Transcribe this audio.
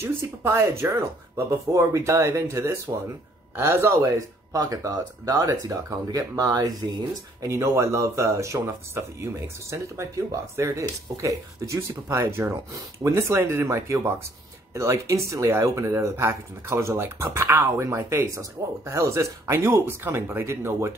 Juicy Papaya Journal. But before we dive into this one, as always, pocketthoughts.etsy.com to get my zines. And you know I love showing off the stuff that you make, so send it to my P.O. Box. There it is. Okay, the Juicy Papaya Journal. When this landed in my P.O. Box, like instantly I opened it out of the package and the colors are like pow in my face. I was like, whoa, what the hell is this? I knew it was coming, but I didn't know what